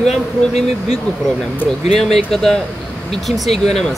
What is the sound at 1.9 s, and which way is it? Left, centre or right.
Speech, centre.